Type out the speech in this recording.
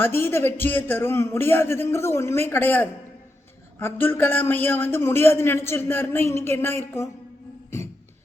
அதீத வெற்றியை தரும். முடியாததுங்கிறது ஒன்றுமே கிடையாது. அப்துல் கலாம் ஐயா வந்து முடியாதுன்னு நினச்சிருந்தாருன்னா இன்றைக்கி என்ன இருக்கும்?